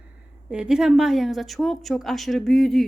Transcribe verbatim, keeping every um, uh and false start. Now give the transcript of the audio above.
E, Difenbahiyanıza çok çok aşırı büyüdüğü.